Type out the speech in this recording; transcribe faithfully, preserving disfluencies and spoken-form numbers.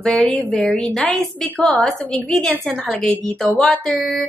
Very, very nice because yung ingredients niya nakalagay dito, water,